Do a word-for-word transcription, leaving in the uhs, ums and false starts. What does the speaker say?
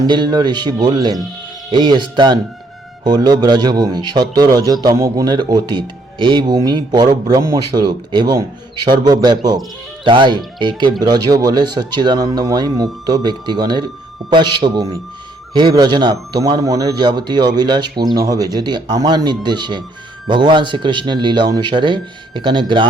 শাণ্ডিল্য ঋষি বললেন, এই স্থান হল ব্রজভূমি, সত্য রজ তমগুণের অতীত। এই ভূমি পরব্রহ্মস্বরূপ এবং সর্বব্যাপক, তাই একে ব্রজ বলে সচ্চিদানন্দময় মুক্ত ব্যক্তিগণের উপাস্য ভূমি। হে ব্রজনাভ, তোমার মনের যাবতীয় অভিলাষ পূর্ণ হবে যদি আমার নির্দেশে ভগবান শ্রীকৃষ্ণের লীলা অনুসারে এখানে গ্রাম।